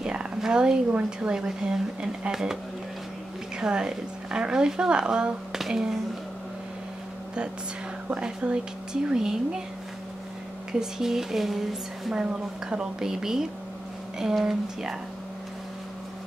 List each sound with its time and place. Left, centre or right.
0.0 s speech: centre
8.4 s speech: centre
10.7 s speech: centre